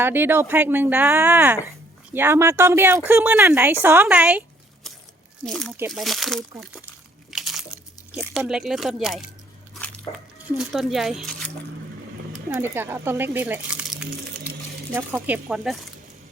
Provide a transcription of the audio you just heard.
เอาดีโดแพ็คหนึ่งด้า อย่าเอามากองเดียว คือมื้อนั้นไดสองได นี่มาเก็บใบมะกรูดก่อน เก็บต้นเล็กหรือต้นใหญ่ มันต้นใหญ่ เอาดีกว่าเอาต้นเล็กดีแหละ เดี๋ยวเขาเก็บก่อนเด้อ